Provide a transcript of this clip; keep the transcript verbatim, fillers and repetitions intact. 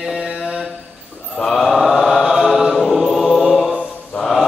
สาธุ สา